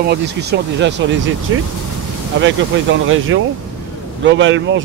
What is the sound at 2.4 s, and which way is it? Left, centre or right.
Speech, right.